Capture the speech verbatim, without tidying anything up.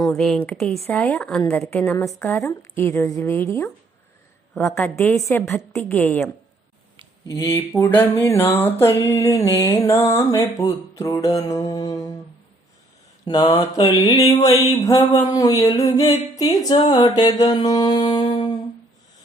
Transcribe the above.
వెంకటేశాయ. అందరికీ నమస్కారం. ఈరోజు వీడియో ఒక దేశభక్తి గేయం. ఈ పుడమి నా తల్లి, నేనామె పుత్రుడను. నా తల్లి వైభవము ఎలుగెత్తి చాటెదను.